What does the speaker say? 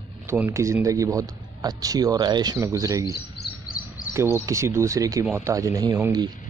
तो उनकी ज़िंदगी बहुत अच्छी और ऐश में गुज़रेगी कि वो किसी दूसरे की मोहताज नहीं होंगी।